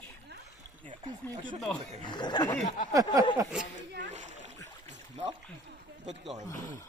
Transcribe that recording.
To jest miękkie dno. No, dotknąłem.